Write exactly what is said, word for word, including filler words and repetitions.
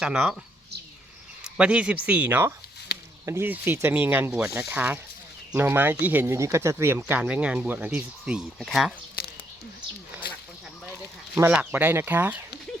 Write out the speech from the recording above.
จ้ะเนาะ วันที่สิบสี่เนาะ วันที่สิบสี่จะมีงานบวชนะคะ หน่อไม้ที่เห็นอยู่นี้ก็จะเตรียมการไว้งานบวชวันที่สิบสี่นะคะ มาหลักของฉันไม่ได้ด้วยค่ะ มาหลักมาได้นะคะ